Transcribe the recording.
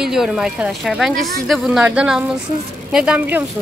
Bayılıyorum arkadaşlar. Bence siz de bunlardan almalısınız. Neden biliyor musunuz?